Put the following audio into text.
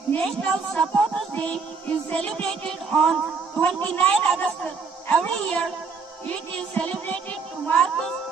National Sports Day is celebrated on 29 August every year. It is celebrated to mark.